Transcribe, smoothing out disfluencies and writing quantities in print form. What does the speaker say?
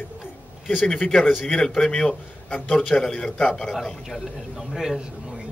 ¿Qué significa recibir el premio Antorcha de la Libertad para ti? El nombre es muy